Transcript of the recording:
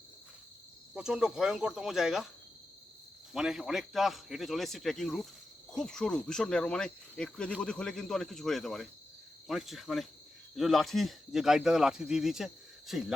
প্রচণ্ড ভয়ঙ্করতম জায়গা, মানে অনেকটা হেঁটে চলে এসেছি। ট্রেকিং রুট খুব সরু, ভীষণ ন্যারো, মানে একটু এদিক ওদিক হলে কিন্তু অনেক কিছু হয়ে যেতে পারে। অনেক মানে এই যে লাঠি, যে গাইড দাদা লাঠি দিয়ে দিয়েছে, সেই।